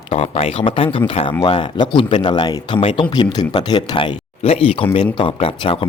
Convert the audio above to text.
ต่อไปเขามาตั้งคำถามว่า แล้วคุณเป็นอะไรทำไมต้องพิมพ์ถึงประเทศไทย และอีกคอมเมนต์ตอบกลับชาว